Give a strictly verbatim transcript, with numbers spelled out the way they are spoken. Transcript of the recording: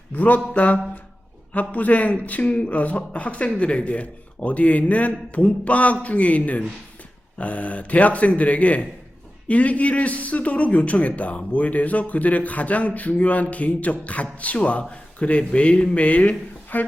물었다. 학부생 친 어, 서- 학생들에게, 어디에 있는 봄방학 중에 있는 어, 대학생들에게 일기를 쓰도록 요청했다. 뭐에 대해서? 그들의 가장 중요한 개인적 가치와 그들의 매일매일 활.